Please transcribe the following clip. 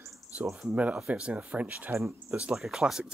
Sort of, I think I've seen a French tent that's like a classic